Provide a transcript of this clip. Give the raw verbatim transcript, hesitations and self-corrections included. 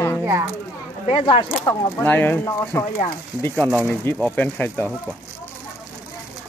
Ya. Bejar se tongo bo no so ya. Dikon rong ni gift open khai to huko.